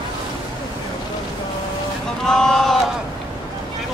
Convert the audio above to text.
감사합니다.